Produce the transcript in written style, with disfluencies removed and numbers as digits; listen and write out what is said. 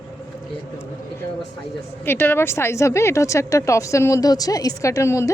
এটার আবার সাইজ আছে। এটার আবার সাইজ হবে। এটা হচ্ছে একটা টপসের মধ্যে হচ্ছে স্কার্টের মধ্যে।